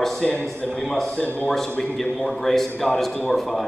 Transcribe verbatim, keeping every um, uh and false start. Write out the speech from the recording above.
Sins, then we must sin more so we can get more grace and God is glorified.